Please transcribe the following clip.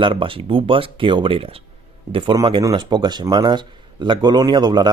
Larvas y pupas que obreras, de forma que en unas pocas semanas la colonia doblará.